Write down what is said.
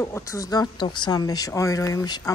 34,95 euroymuş.